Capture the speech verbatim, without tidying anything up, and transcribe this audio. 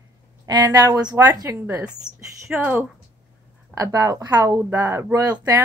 And I was watching this show about how the royal family